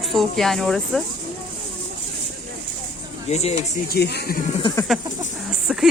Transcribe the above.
Soğuk yani orası. Gece -2. Sıkı.